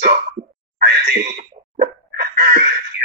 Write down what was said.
So I think early.